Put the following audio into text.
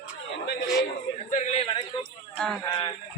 நண்பர்களே வணக்கம்.